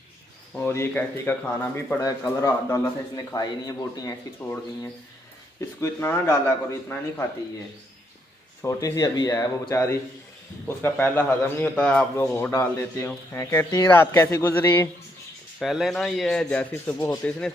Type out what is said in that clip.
और ये कैटी का खाना भी पड़ा है, कल रात डाला था, इसने खाई नहीं है, बोटियाँ ऐसी छोड़ दी हैं। इसको इतना ना डाला करो, इतना नहीं खाती ये, छोटी सी अभी है वो बेचारी, उसका पहला हज़म नहीं होता, आप लोग और डाल देते हो। हैं कैटी, रात कैसी गुजरी? पहले ना ये जैसी सुबह होती थी ना।